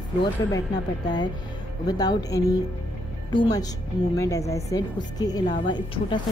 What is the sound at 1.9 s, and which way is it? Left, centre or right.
A woman's voice, centre.